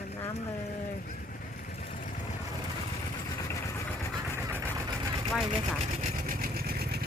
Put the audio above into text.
น้ำเลย ว่ายเลยค่ะ